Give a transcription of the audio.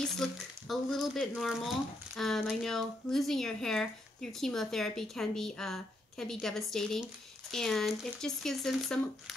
Look a little bit normal. I know losing your hair through chemotherapy can be devastating, and it just gives them some